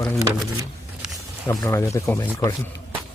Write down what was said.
আমি বলে দিলাম, আপনারা যাতে কমেন্ট করেন।